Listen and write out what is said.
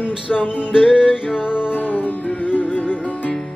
Someday yonder.